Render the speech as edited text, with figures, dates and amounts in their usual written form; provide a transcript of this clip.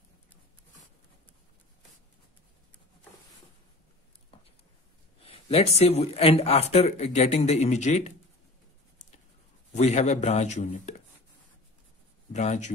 Let's say, and after getting the immediate, we have a branch unit.